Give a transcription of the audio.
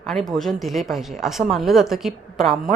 आणि भोजन दिले पाहिजे. असं मानलं जातं की ब्राह्मण.